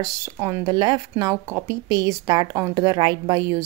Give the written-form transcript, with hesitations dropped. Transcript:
On the left, now copy paste that onto the right by using